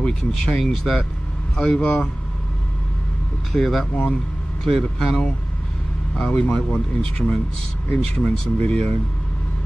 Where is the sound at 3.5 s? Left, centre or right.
Centre.